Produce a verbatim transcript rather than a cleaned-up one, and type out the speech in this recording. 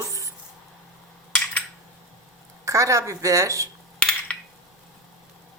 Karabiber.